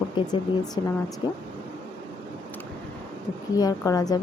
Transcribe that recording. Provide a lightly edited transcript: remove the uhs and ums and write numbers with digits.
কেচে দিয়েছিলাম আজকে। তো কী আর করা যাবে।